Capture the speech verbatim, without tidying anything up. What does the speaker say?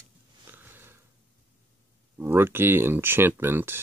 Rookie Enchantment.